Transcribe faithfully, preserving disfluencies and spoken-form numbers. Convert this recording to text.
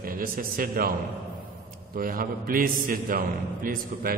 हैं। जैसे sit down, तो यहाँ पे please sit down, please को पहले।